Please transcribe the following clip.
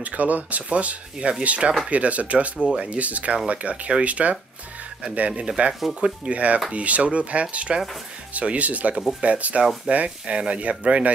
Color. So first you have your strap up here that's adjustable, and this is kind of like a carry strap. And then in the back real quick you have the shoulder pad strap. So this is like a book bag style bag, and you have very nice